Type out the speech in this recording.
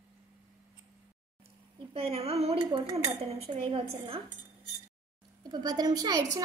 இப்போ நம்ம மூடி போட்டு நம்ம 10 நிமிஷம் வேக வச்சிடலாம். இப்போ 10 நிமிஷம் ஆயிடுச்சு.